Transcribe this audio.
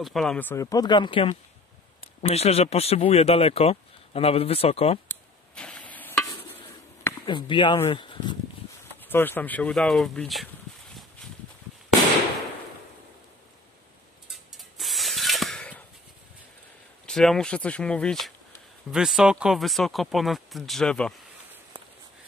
Odpalamy sobie pod gankiem. Myślę, że poszybuję daleko, a nawet wysoko. Wbijamy. Coś tam się udało wbić. Czy ja muszę coś mówić? Wysoko, wysoko ponad drzewa.